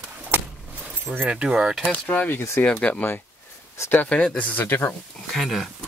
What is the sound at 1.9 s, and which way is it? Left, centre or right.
Speech, left.